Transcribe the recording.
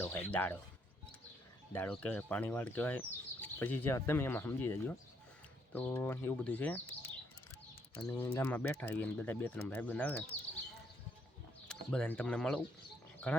હોય દાડો, દાડો કહેવાય, પાણીવાળ કહેવાય. પછી જ્યાં તમે એમાં સમજી જજો. તો એવું બધું છે. અને ગામમાં બેઠા આવીએ અને બધા બે ત્રણ ભાઈબંધ આવે, બધાને તમને મળવું ઘણા.